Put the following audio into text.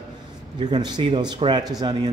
You're going to see those scratches on the